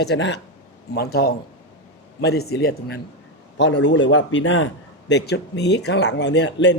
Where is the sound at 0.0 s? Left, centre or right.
Left.